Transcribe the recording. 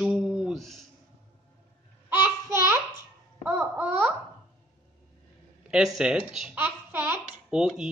Shoes. SHOO. SH. SH. OES.